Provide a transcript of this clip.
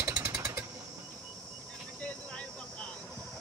పెట్టేది రాయల పక్క.